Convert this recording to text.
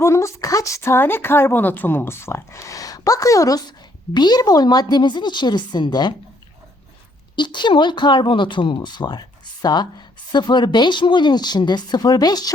Karbonumuz kaç tane karbon atomumuz var? Bakıyoruz, 1 mol maddemizin içerisinde 2 mol karbon atomumuz varsa 0,5 molün içinde 0,5.